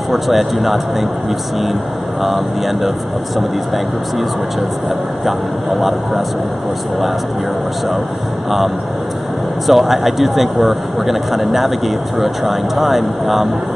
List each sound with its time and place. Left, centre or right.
0.1 s speech: centre
2.2 s speech: centre
5.8 s speech: centre
8.5 s speech: centre